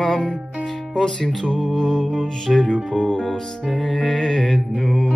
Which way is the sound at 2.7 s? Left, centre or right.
Left.